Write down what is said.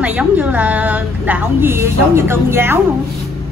Này giống như là đạo gì, giống như Công giáo luôn.